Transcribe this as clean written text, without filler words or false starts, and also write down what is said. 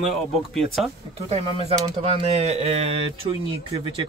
Obok pieca? Tutaj mamy zamontowany czujnik wycieku.